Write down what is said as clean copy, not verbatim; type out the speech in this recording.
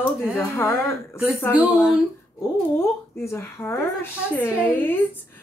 These are her Glitzgoon. Ooh, these are her shades.